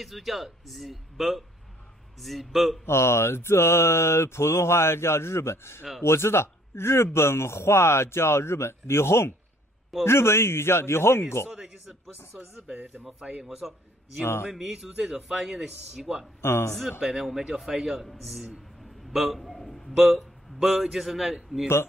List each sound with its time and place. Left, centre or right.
0.0 s speech: centre
2.8 s speech: left
12.7 s speech: right
13.2 s speech: right
14.5 s a man's voice: centre
16.3 s speech: left
17.0 s a man's voice: centre